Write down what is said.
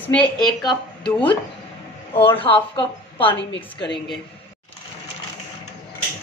इसमें 1 कप दूध और हाफ कप पानी मिक्स करेंगे।